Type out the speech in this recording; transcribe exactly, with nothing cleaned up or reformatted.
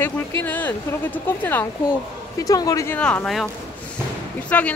대 굵기는 그렇게 두껍진 않고 휘청거리지는 않아요. 잎사귀는